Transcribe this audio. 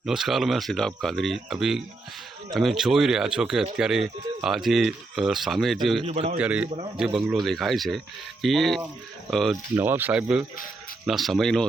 નમસ્કાર, મેં સિદાબ કાદરી. અભી તમે જોઈ રહ્યા છો કે અત્યારે આ જે સામે જે અત્યારે જે બંગલો દેખાય છે એ નવાબ સાહેબના સમયનો.